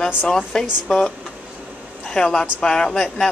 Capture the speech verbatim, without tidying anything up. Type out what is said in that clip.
Us on Facebook, Hairlocs by Arlette. Now.